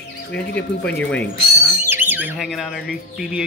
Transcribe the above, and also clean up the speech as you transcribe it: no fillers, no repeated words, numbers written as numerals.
Where'd you get poop on your wings? Huh? You been hanging out underneath BB?